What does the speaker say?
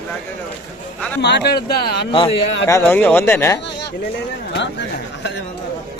మాట్లాడద్దా? కాదు, ಒಂದೇನಾ?